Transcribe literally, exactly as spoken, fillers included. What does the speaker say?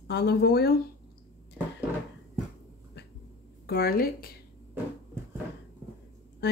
Olive oil, garlic,